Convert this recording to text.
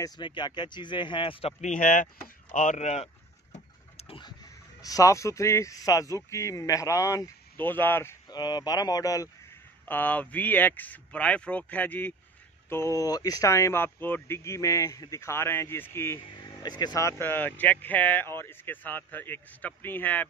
इसमें क्या क्या चीज़ें हैं। स्टपनी है और साफ़ सुथरी सुज़ुकी मेहरान 2012 मॉडल VX बराए फ़रोख्त है जी। तो इस टाइम आपको डिग्गी में दिखा रहे हैं जी, इसके साथ जैक है और इसके साथ एक स्टपनी है।